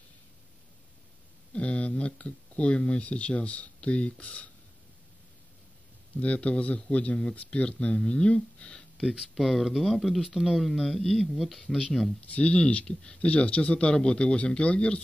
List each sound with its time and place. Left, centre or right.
1.5 s speech: left
6.1 s a man's voice: left
9.3 s speech: centre
12.2 s a man's voice: left